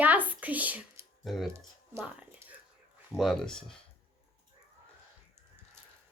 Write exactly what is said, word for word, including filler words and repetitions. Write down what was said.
Yaz kışın. Evet. Maalesef. Maalesef.